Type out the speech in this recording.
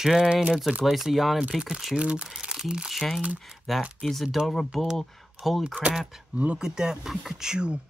It's a Glaceon and Pikachu keychain. That is adorable. Holy crap, look at that Pikachu.